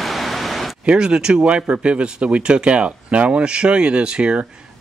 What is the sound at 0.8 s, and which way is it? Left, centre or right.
Speech, centre.